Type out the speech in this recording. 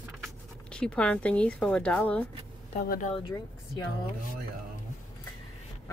Coupon thingies for $1. Dollar dollar drinks, y'all. Dollar, y'all.